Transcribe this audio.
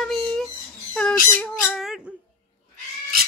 Hello, sweetheart.